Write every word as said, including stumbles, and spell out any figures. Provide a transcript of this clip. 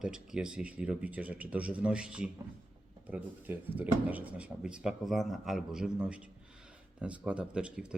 Apteczki jest, jeśli robicie rzeczy do żywności, produkty, w których ta żywność ma być spakowana, albo żywność. Ten skład apteczki wtedy.